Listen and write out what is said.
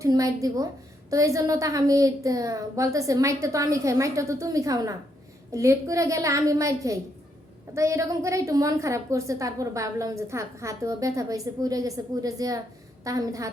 মাইর দিব। তো এই জন্য তাহমিদ বলতেছে মাইরটা তো আমি খাই, মাইরটা তো তুমি খাও না, লেট করে গেলে আমি মাইর খাই। তো এরকম করে একটু মন খারাপ করছে। তারপর ভাবলাম যে থাক, হাতেও ব্যথা পাইছে, পুড়ে গেছে, পুড়ে যে তাহমিদ হাত।